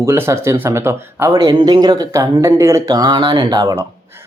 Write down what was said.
ഗൂഗിളിൽ സെർച്ച് ചെയ്യുന്ന സമയത്തോ അവിടെ എന്തെങ്കിലുമൊക്കെ കണ്ടൻറ്റുകൾ കാണാനുണ്ടാവണം.